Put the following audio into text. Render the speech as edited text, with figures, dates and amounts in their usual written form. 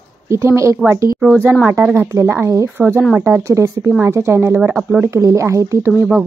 इथे मी एक वाटी फ्रोझन मटार घातलेला आहे. फ्रोझन मटारची रेसिपी माझ्या चॅनलवर अपलोड केलेली आहे, ती तुम्ही बघू.